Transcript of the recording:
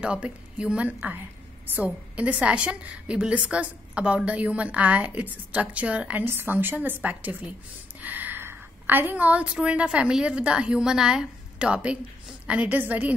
Topic human eye. So in this session we will discuss about the human eye, its structure and its function respectively. I think all students are familiar with the human eye topic and it is very